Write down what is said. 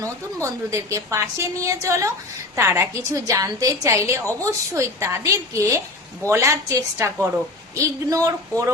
নতুন বন্ধুদেরকে পাশে নিয়ে চলো। তারা কিছু জানতে চাইলে অবশ্যই তাদেরকে বলার চেষ্টা করো, ইগনোর করো।